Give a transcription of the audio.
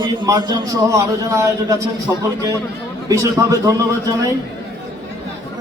মারজান সহ আরো যারা আয়োজক আছেন সকলকে বিশেষভাবে ধন্যবাদ জানাই।